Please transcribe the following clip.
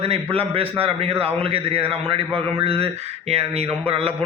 இப்படிலாம் பேசினார் அப்படிங்கிறது அவங்களுக்கே தெரியாது. ஏன்னா முன்னாடி பார்க்கும் பொழுது ஏன் நீ ரொம்ப நல்ல பொண்ணு.